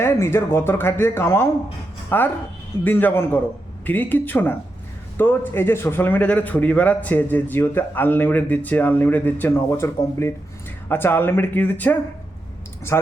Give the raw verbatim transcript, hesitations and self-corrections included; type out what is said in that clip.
নিজের গতর খাটিয়ে কামাও আর দিন যাপন করো, ফ্রি কিচ্ছু না। তো এই যে সোশ্যাল মিডিয়া যারা ছড়িয়ে বেড়াচ্ছে যে জিওতে আনলিমিটেড দিচ্ছে, আনলিমিটেড দিচ্ছে, ন বছর কমপ্লিট। আচ্ছা, আনলিমিটেড কী দিচ্ছে?